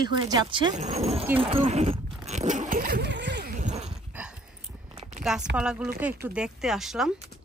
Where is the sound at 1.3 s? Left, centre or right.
Centre.